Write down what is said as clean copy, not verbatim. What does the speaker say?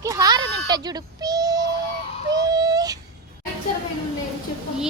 Horn ఉంటుంది చూడు, P P. చెప్పు.